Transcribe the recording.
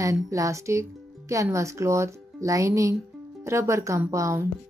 And plastic, canvas cloth, lining, rubber compound.